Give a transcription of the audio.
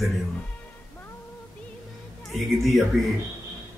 වුණා. ඒකෙදී අපි.